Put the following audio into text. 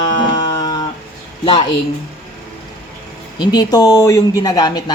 Laing, hindi ito yung ginagamit.